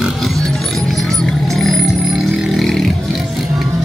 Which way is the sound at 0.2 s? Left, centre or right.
Centre.